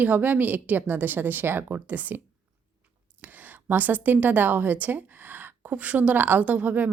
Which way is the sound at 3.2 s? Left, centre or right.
Right.